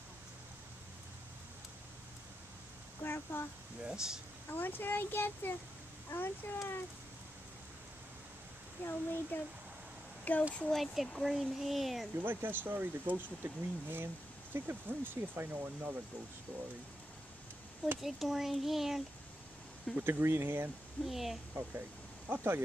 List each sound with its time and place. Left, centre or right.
3.0 s a sound: left
3.8 s speech: centre
4.5 s speech: left
8.8 s speech: left
10.3 s speech: left
10.7 s a child's voice: centre
12.3 s speech: right
18.0 s a child's voice: centre
20.0 s speech: right
21.0 s a child's voice: centre
22.3 s speech: right